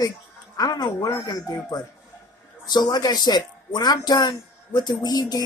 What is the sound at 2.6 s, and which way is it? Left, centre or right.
Speech, left.